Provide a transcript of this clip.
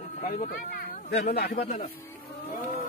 Tari boto. De, lo, lo, আশীৰ্বাদ লৈ ল।